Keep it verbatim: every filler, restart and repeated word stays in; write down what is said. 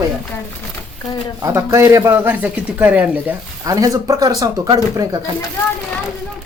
आता कैऱ्या बघा, घरच्या किती कैऱ्या आणल्या त्या. आणि ह्याचा प्रकार सांगतो, काढ गं प्रियंका खाली. गाडी आणली.